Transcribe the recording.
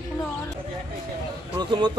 প্রথমত।